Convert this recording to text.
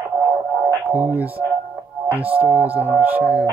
Who is in stores on the shelf?